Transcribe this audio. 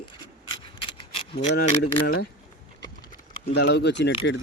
முதல் நாள் இடுக்குனால இந்த அளவுக்கு வச்சு நெட்டு எடுத்து.